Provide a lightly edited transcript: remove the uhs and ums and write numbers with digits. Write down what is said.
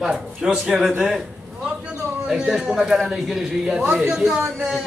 Ποιος χαίρεται; Εχθές που με έκαναν εγχείρηση οι γιατροί εκεί.